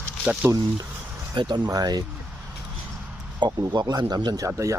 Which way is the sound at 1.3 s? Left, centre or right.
Right.